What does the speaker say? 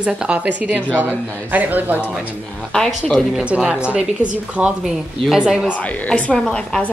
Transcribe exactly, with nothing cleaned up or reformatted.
Was at the office. He didn't vlog. Nice I didn't really vlog too much. Nap? I actually oh, didn't get to nap today because you called me you as I was. Liar. I swear on my life, as